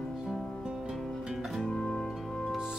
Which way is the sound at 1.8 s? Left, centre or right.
Centre.